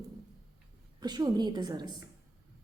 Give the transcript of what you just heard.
Про що ви мрієте зараз?